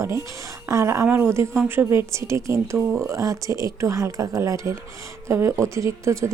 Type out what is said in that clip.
আর আমার অধিকাংশ বেডশিটই কিন্তু আছে একটু হালকা কালারের, তবে অতিরিক্ত যদি